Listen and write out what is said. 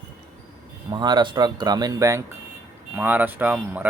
Maharashtra Gramin bank, Maharashtra.